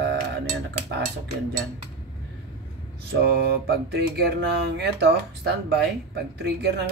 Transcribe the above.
Ano yan, nakapasok yan dyan. So, pag trigger ng ito, standby, pag trigger ng